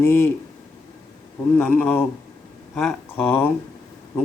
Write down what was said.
นี้ ผมนำเอา พระของหลวง